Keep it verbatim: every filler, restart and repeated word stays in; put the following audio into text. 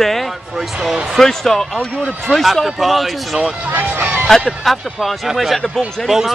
There. Freestyle. Freestyle. Oh, you're the freestyle After party promoters. Tonight. At the after party. And where's that? The Bull's Head? Bulls.